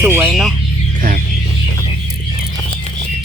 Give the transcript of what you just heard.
สวยเนาะ ครับ